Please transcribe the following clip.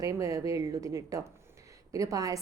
അത്രയും വേവേ ഉള്ളൂ ഇതിന് കേട്ടോ. പിന്നെ പായസം.